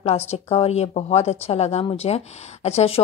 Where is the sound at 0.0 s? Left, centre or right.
Left.